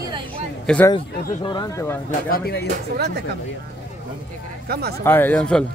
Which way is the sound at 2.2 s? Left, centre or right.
Left.